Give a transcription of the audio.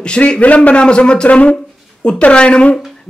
శ్రీ విలంబినామ సంవత్సరము, ఉత్తరాయణము,